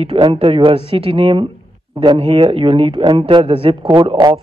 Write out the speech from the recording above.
To enter your city name, then here you will need to enter the zip code of